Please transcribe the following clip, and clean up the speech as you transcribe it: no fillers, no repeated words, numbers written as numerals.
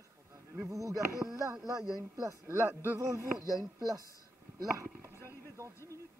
Mais vous vous garez là, là, il y a une place. Là, devant vous, il y a une place. Là. Vous arrivez dans 10 minutes.